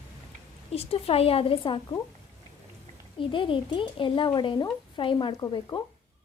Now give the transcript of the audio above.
ಇಷ್ಟು ಫ್ರೈ ಆದರೆ ಸಾಕು. ಇದೇ ರೀತಿ ಎಲ್ಲ ವಡೆನೂ ಫ್ರೈ ಮಾಡ್ಕೋಬೇಕು.